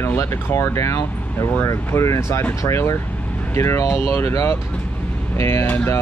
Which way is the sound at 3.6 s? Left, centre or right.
Left.